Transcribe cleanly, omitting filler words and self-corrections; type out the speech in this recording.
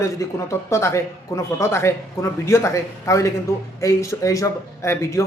যদি কোনো তথ্য থাকে, কোনো ফটো থাকে, কোনো ভিডিও থাকে, তাহলে কিন্তু এইসব ভিডিও।